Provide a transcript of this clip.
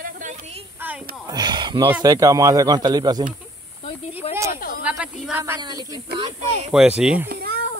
Ay, no. No sé qué vamos a hacer con esta Lipe así. Estoy dispuesta a todo. Va a participar. Pues sí.